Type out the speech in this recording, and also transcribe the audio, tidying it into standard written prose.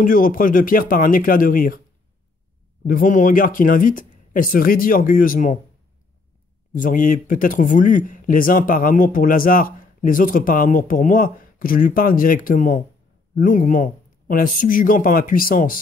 Au reproche de Pierre par un éclat de rire. Devant mon regard qui l'invite, elle se raidit orgueilleusement. Vous auriez peut-être voulu, les uns par amour pour Lazare, les autres par amour pour moi, que je lui parle directement, longuement, en la subjuguant par ma puissance.